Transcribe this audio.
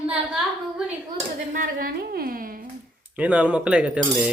నువ్వు నీ కూతురు తిన్నారు కానీ ఏ నాలుగు మొక్కలే కదా తింది.